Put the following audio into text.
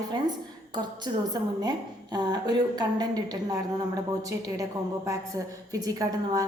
Friends, കുറച്ച് ദിവസം മുന്നേ ഒരു കണ്ടന്റ് ഇട്ടിട്ടുണ്ടായിരുന്നു. നമ്മുടെ ബോച്ചേട്ടിയുടെ കോംബോ പാക്സ് ഫിജിക്കാർട്ടിൽ നിന്ന്.